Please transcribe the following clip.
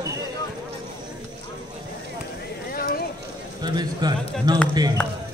Service cut 9-13.